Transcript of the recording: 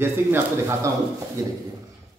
जैसे कि मैं आपको दिखाता हूँ, ये देखिए।